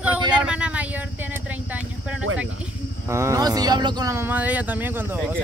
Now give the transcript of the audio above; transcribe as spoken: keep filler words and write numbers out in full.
Tengo una hermana mayor, tiene treinta años, pero no está aquí. Ah. No, si yo hablo con la mamá de ella también cuando... O sea,